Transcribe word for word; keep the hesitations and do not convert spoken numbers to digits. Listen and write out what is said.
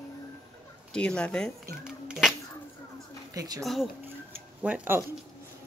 Do you love it? Yeah. Yes. Picture. Oh, what? Oh.